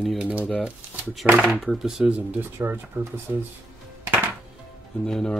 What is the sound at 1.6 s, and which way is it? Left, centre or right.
Speech, centre.